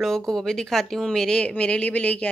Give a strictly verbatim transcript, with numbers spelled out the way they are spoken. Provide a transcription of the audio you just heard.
लोगों को वो भी दिखाती हूँ, मेरे मेरे लिए भी लेके।